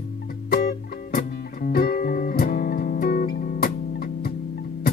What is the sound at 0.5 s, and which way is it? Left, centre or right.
Music, left.